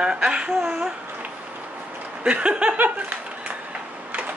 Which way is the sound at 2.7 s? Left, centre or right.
Right.